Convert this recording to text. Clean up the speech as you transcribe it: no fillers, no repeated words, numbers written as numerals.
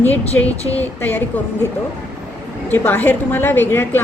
नीट जेईची तयारी करून घेतो, जे बाहेर तुम्हाला वेगळ्या.